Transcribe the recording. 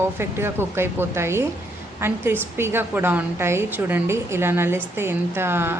పర్ఫెక్ట్గా కుక్ అయిపోతాయి అండ్ క్రిస్పీగా కూడా ఉంటాయి. చూడండి, ఇలా నలిస్తే ఎంత